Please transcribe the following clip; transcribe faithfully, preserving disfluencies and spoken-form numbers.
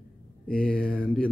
And in